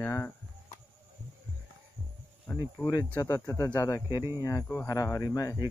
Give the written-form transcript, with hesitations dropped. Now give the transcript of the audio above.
यहाँ। अनि पुरै जतातता जाँदाखेरि यहाँको हाराहारीमा।